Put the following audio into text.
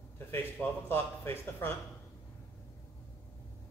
To face 12 o'clock, to face the front.